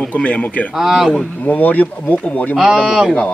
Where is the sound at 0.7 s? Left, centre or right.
Centre.